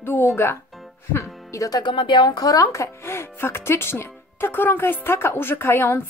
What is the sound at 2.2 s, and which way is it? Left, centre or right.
A woman's voice, left.